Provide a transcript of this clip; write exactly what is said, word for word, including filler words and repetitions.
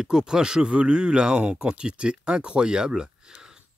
Les coprins chevelus, là, en quantité incroyable.